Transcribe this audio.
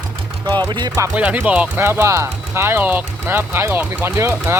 ก็วิธีปรับก็อย่างที่บอกนะครับว่าคลายออกนะครับคลายออกนี่ควันเยอะนะครับ